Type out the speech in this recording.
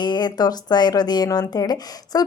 ತೋರಿಸ್ತಾ ಇರೋದು ಏನು ಅಂತೇಳಿ. ಸ್ವಲ್ಪ.